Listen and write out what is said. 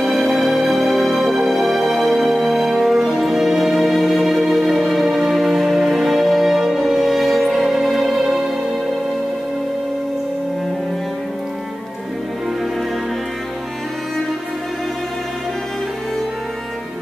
(no speech)